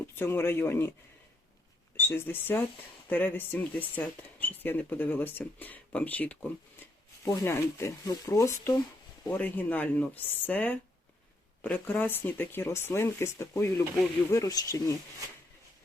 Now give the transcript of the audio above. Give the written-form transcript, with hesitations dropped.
В цьому районі 60-80. Щось я не подивилася вам чітко. Погляньте, ну просто оригінально все. Прекрасні такі рослинки з такою любов'ю вирощені.